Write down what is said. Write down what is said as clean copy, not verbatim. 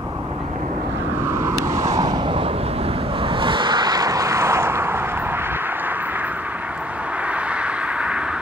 (no speech)